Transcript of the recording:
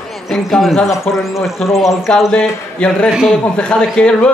Encabezadas por nuestro alcalde y el resto de concejales que luego.